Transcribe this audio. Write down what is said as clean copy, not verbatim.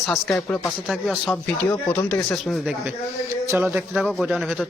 Subscribe করে পাশে থাকবে আর সব ভিডিও প্রথম থেকে শেষ পর্যন্ত দেখবে। চলো দেখতে থাকো গোডাউনের ভেতর।